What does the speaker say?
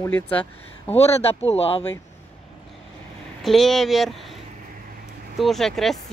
Улица города Пулавы. Клевер тоже красивый.